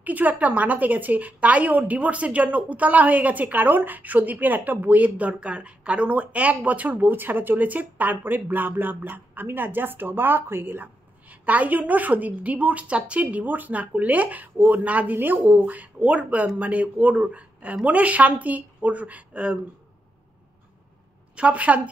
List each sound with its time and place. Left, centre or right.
0.0 s a woman's voice: right
11.2 s a woman's voice: right
21.4 s speech: right